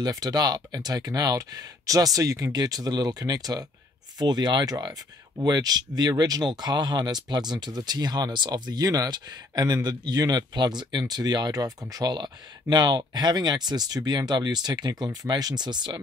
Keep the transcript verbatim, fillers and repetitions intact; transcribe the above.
Lifted up and taken out just so you can get to the little connector for the iDrive, which the original car harness plugs into the T-harness of the unit, and then the unit plugs into the iDrive controller. Now, having access to B M W's technical information system,